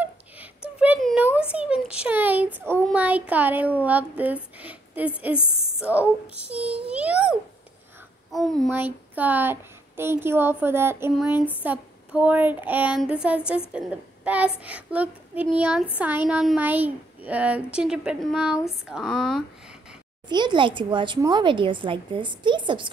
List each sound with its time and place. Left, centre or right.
0.7 s a sound: centre
5.8 s a child's voice: centre
20.2 s speech: centre